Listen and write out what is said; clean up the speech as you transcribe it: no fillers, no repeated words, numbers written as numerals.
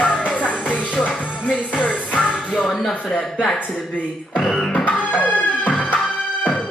Tight jeans, short, mini skirts. Yo, enough of that. Back to the beat.